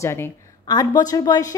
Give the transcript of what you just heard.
জানে। 8 বছর বয়সে।